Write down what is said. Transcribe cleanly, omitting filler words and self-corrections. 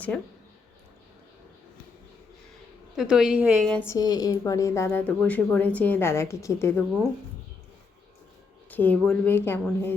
তো তৈরি হয়ে গেছে। এরপরে দাদা তো বসে পড়েছে, দাদাকে খেতে দেবো, খেয়ে বলবে কেমন হয়েছে।